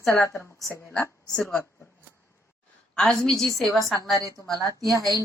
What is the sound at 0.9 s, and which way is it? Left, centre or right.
Speech, centre.